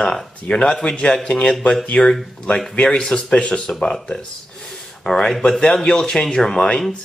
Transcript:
You're not rejecting it, but you're like very suspicious about this. All right, but then you'll change your mind.